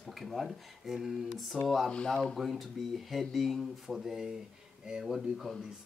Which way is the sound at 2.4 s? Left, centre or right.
Centre.